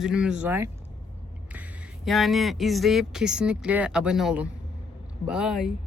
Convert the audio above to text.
Ödülümüz var. Yani izleyip kesinlikle abone olun. Bye.